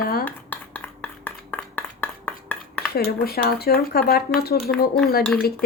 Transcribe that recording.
Şöyle boşaltıyorum. Kabartma tozumu unla birlikte.